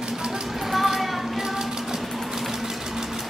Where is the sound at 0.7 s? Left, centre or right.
Centre.